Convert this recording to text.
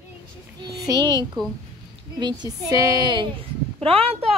5, 26. Pronto!